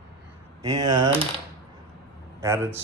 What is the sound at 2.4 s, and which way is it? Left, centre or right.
Speech, centre.